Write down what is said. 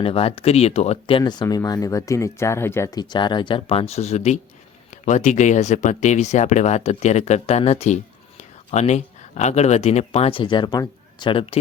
અને વાત કરીએ તો અત્યારના સમયમાં આને વધીને 4000થી 4500 સુધી વધી ગઈ હશે, પણ તે વિશે આપણે વાત અત્યારે કરતા નથી. અને આગળ વધીને 5000 પણ ઝડપથી.